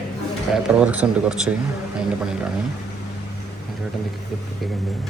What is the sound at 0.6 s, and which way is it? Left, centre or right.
Speech, centre.